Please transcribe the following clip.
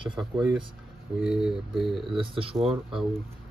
نشفها كويس وبالاستشوار أو.